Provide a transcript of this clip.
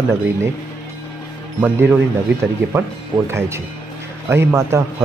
નગરીને મંદિરોની નગરી તરીકે પણ ઓળખાય છે. અહીં માતા.